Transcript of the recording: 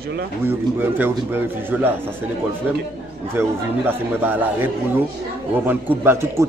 Wi, yo vin pran, m fè yo vin pran refij yo la. Sa se lekòl frè m. M fè yo vini paske m wè bagay la rèd pou yo. Ou konprann, kout bal tout kote.